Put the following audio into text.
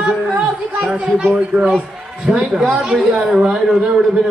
Girls, you guys did Backstreet Boy girls. Thank God we got it right, or there would have been.